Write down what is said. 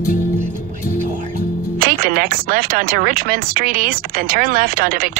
Take the next left onto Richmond Street East, then turn left onto Victoria.